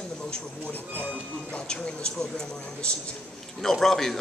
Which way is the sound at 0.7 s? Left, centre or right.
Left.